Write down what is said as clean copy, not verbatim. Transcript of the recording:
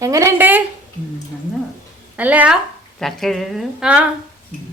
എങ്ങനെയുണ്ട്? നല്ലയാ? ചക്കര. ആ.